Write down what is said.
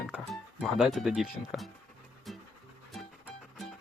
Вгадайте, де дівчинка.